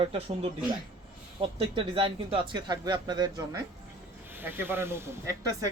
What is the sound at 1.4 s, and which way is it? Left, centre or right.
Speech, right.